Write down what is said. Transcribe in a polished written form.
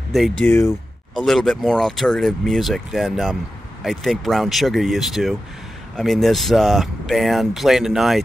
They do a little bit more alternative music than I think Brown Sugar used to. I mean, this band playing tonight,